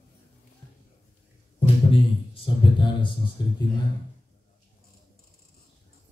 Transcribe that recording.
कुनै पनि सभ्यता र संस्कृतिमा।